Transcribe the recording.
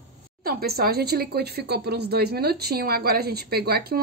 Então, pessoal, a gente liquidificou por uns 2 minutinhos. Agora a gente pegou aqui um